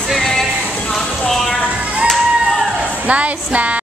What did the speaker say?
Nice, Nat.